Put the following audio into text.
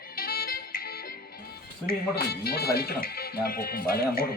സുനി ഇങ്ങോട്ട് നിൽക്ക്, ഇങ്ങോട്ട് വലിക്കണം. ഞാൻ പൊക്കുമ്പോൾ അല്ലെങ്കിൽ അങ്ങോട്ട്.